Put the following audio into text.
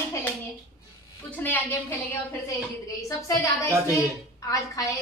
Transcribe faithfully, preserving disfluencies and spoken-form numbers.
खेलेंगे, कुछ नया गेम खेलेंगे और फिर से ये जीत गई। सबसे ज्यादा इसने क्या चाहिए? आज खाए।